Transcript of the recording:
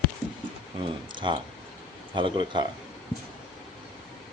খা, ভালো করে খা।